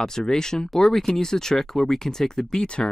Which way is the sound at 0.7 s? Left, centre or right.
Centre.